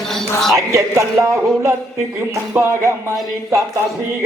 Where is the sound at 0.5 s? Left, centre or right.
Right.